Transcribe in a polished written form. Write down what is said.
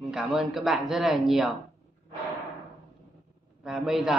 Mình cảm ơn các bạn rất là nhiều. Và bây giờ.